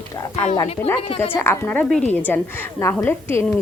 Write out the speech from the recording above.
আর লাগবে না, ঠিক আছে, আপনারা বেরিয়ে যান, না হলে ট্রেন।